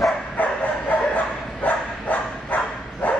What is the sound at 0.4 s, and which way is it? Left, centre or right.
Bow-wow, left.